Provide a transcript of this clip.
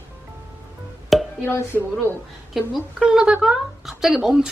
이런 식으로 이렇게 묶으려다가 갑자기 멈추.